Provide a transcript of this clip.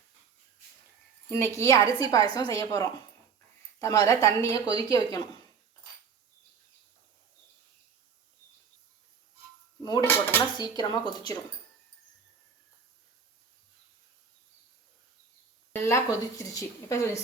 இன்றைக்கி அரிசி பாயசம் செய்ய போகிறோம். முதல்ல தண்ணியை கொதிக்க வைக்கணும். மூடி போட்டோம்னா சீக்கிரமாக கொதிச்சிரும். நல்லா கொதிச்சிருச்சு. இப்போ கொஞ்சம்.